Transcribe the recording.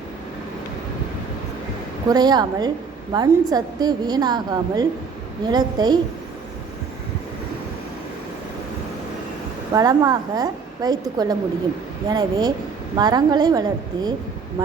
குறையாமல், மண் சத்து வீணாகாமல் நிலத்தை வளமாக வைத்துக்கொள்ள முடியும். எனவே மரங்களை வளர்த்து.